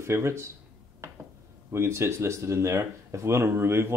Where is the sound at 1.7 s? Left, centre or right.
Right.